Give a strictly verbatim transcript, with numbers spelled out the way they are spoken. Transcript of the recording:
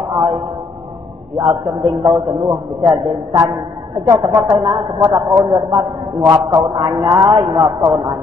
ឲ្យវាឲ្យខ្ញុំវិញលោជំនួសវាចេះលេងចាញ់ហើយចុះសមុទ្រទៅណាសមុទ្រតែប្អូនយកបាត់ងាប់កូនអញហើយងាប់កូនអញ។